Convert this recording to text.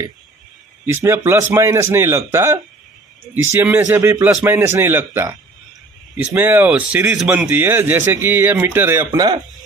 इसमें plus minus नहीं लगता, ECM में से भी प्लस माइनस नहीं लगता। इसमें सीरीज बनती है, जैसे कि ये मीटर है अपना।